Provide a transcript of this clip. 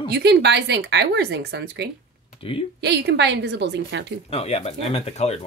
You can buy zinc. I wear zinc sunscreen. Do you? Yeah, you can buy invisible zinc now too. Oh, yeah, but I meant the colored one.